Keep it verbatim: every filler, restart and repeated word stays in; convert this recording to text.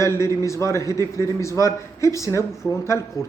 Hayallerimiz var, hedeflerimiz var. Hepsine bu frontal korteks.